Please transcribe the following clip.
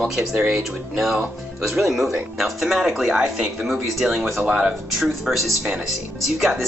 Kids their age would know. It was really moving. Now, thematically, I think the movie's dealing with a lot of truth versus fantasy. So you've got this